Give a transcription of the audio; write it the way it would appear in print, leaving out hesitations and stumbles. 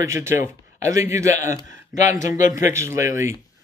Picture too. I think he's gotten some good pictures lately.